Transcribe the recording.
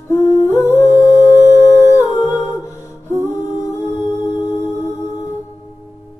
Ooh, ooh.